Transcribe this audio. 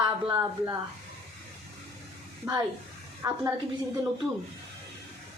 Blah blah. ভাই, আপনারা কি পৃথিবীতে নতুন?